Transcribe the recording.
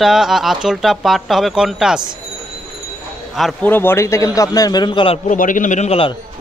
আঁচলটা পাটটা হবে কন্ট্রাস্ট, আর পুরো বডিতে কিন্তু আপনার মেরুন কালার, পুরো বডি কিন্তু মেরুন কালার।